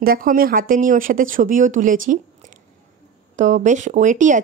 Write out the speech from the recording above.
দেখো আমি হাতে নিয়ে ওর সাথে ছবিও তুলেছি। তো বেশ ওয়েটই আছে।